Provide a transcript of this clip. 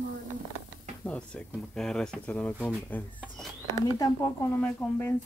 No sé, como que esa receta no me convence. A mí tampoco no me convence.